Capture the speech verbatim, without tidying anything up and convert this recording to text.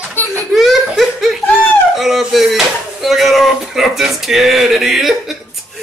Hold on, baby. I gotta open up this can and eat it.